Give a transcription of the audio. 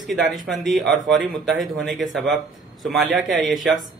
की दानिशमंदी और फौरी मुत्तहिद होने के सबब सोमालिया का ये शख्स।